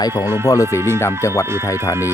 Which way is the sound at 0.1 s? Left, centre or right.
Right.